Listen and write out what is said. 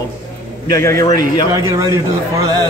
Yeah, I gotta get ready. Yeah. Gotta get ready for that.